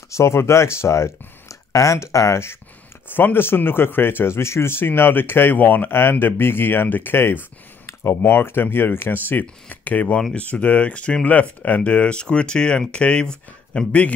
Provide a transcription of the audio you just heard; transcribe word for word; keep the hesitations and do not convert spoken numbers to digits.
Sulfur dioxide and ash from the Sundhnúka craters, which you see now the K one and the Biggie and the Cave. I'll mark them here, you can see K one is to the extreme left, and the Squirty and Cave and Biggie.